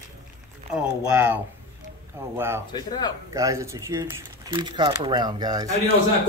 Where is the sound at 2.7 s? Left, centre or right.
Centre.